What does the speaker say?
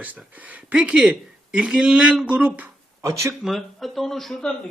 Peki ilgilenen grup açık mı? Hatta onu şuradan.